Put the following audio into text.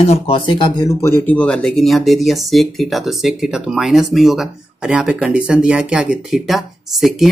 और कॉसेक का value positive होगा, लेकिन यहाँ दे दिया सेक थीटा, तो सेक थीटा तो माइनस में ही होगा। और यहाँ पे कंडीशन दिया है क्या कि थीटा सेकेंड।